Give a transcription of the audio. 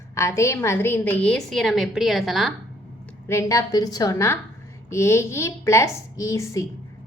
அதே மாதிரி இந்த ஏசியை நம்ம எப்படி எழுதலாம்? ரெண்டாக பிரித்தோன்னா AE plus EC.